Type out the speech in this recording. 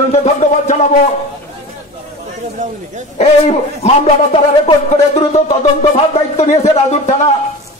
ধন্যবাদ জানাবো। এই মামলাটা তারা রেকর্ড করে দ্রুত তদন্ত ভার দায়িত্ব নিয়েছে রাজৈর থানা।